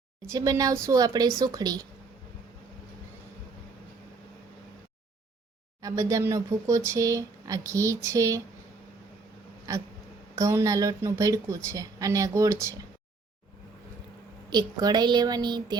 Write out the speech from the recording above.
આજે બનાવશું આપણે સુખડી. આ બદામનો ભૂકો છે, આ ઘી છે, આ ઘઉંના લોટનું ભડકું છે અને આ ગોળ છે. એક કઢાઈ લેવાની.